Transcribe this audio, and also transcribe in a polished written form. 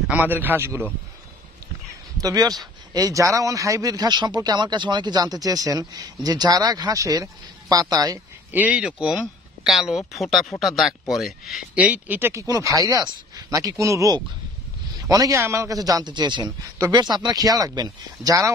আমাদের ঘাসগুলো। তো ভিউয়ার্স, এই জারা ওয়ান হাইব্রিড ঘাস সম্পর্কে আমার কাছে অনেকে জানতে চেয়েছেন যে জারা ঘাসের পাতায় এই রকম কালো ফোঁটা ফোঁটা দাগ পড়ে, এটা কি কোনো ভাইরাস নাকি কোনো রোগ? অনেকে আমার কাছে জানতে চেয়েছেন। তো ভিউয়ার্স, আপনারা খেয়াল রাখবেন, যারা